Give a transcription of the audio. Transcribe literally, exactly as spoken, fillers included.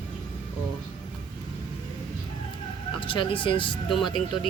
Oh. Actually, since dumating to.